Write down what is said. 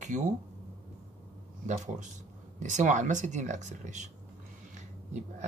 Q ده force، نقسمه على ال mass يدينا ال acceleration. يبقى.